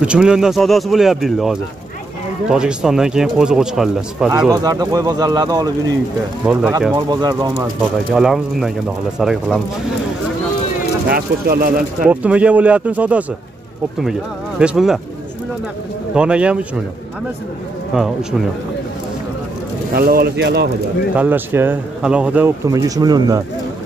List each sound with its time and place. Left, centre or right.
0.0 s speech: centre
4.5 s speech: centre
6.4 s speech: centre
7.1 s speech: centre
7.8 s speech: centre
11.1 s speech: right
12.1 s speech: centre
14.6 s speech: centre
16.2 s speech: centre
17.9 s speech: centre
19.9 s speech: right
21.1 s speech: centre